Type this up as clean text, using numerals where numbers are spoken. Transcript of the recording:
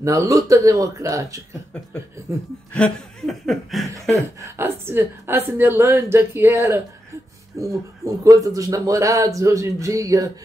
Na luta democrática. A Cinelândia, que era um coisa dos namorados, hoje em dia